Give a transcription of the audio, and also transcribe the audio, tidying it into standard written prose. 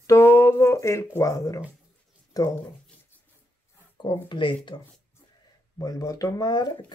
Todo el cuadro, todo completo. Vuelvo a tomar.